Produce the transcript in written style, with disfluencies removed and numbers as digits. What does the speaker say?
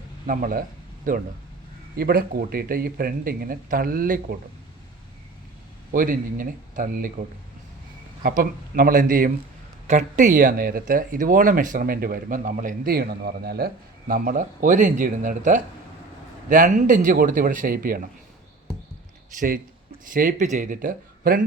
നമ്മൾ ഇതുണ്ട് ഇവിടെ കൂട്ടിയിട്ട് ഈ ഫ്രണ്ട് ഇങ്ങനെ തള്ളിക്കൂട്ടും, ഒരു ഇഞ്ച് ഇങ്ങനെ തള്ളിക്കൂട്ടും. അപ്പം നമ്മൾ എന്ത് ചെയ്യും? കട്ട് ചെയ്യാൻ നേരത്ത് ഇതുപോലെ മെഷർമെൻറ്റ് വരുമ്പോൾ നമ്മൾ എന്ത് ചെയ്യണമെന്ന് പറഞ്ഞാൽ നമ്മൾ 1 ഇഞ്ച് ഇടുന്നിടത്ത് 2 ഇഞ്ച് കൊടുത്ത് ഇവിടെ ഷേപ്പ് ചെയ്യണം. ഷേപ്പ് ചെയ്തിട്ട് ഫ്രണ്ട്.